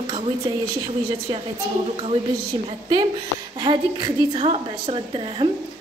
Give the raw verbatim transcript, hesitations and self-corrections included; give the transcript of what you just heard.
القهوي حتى هي شي حويجات فيها غيتصبغوا بالقهوي باش تجي مع ال thème. هذيك خديتها ب عشرة دراهم.